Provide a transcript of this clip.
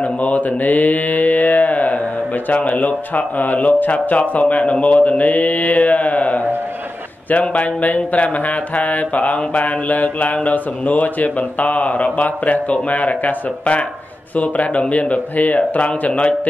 នុមោទនា។ បើចង់ឲ្យលោកឆាប់ចប់ សូមអនុមោទនា។ ចឹងបាញ់មិញ ព្រះមហាថេរព្រះអង្គបានលើកឡើងនៅសំណួរជាបន្តរបស់ព្រះកុមារកស្សបៈ សួរព្រះដ៏មានពភាត្រង់ចំណុច។